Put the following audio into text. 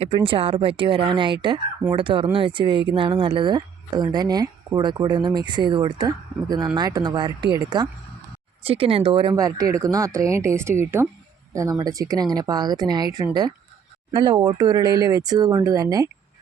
എപ്പോഴും ചാറ് പറ്റി വരാനായിട്ട് മൂടെ തുറന്ന് വെച്ച് വേവിക്കുന്നതാണ് നല്ലത്. അതുകൊണ്ട് തന്നെ കൂടെ കൂടെ ഒന്ന് മിക്സ് ചെയ്ത് കൊടുത്ത് നമുക്ക് നന്നായിട്ടൊന്ന് വരട്ടിയെടുക്കാം. ചിക്കൻ എന്തോരം വരട്ടിയെടുക്കുന്നോ അത്രയും ടേസ്റ്റ് കിട്ടും. നമ്മുടെ ചിക്കൻ അങ്ങനെ പാകത്തിനായിട്ടുണ്ട്. നല്ല ഓട്ടുരുളയിൽ വെച്ചത് കൊണ്ട് തന്നെ.